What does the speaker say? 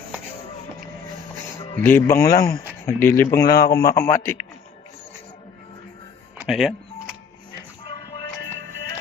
Libang lang. Maglilibang lang ako mga kamatik. Ayan.